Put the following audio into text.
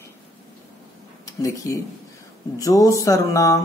देखिए, जो सर्वनाम।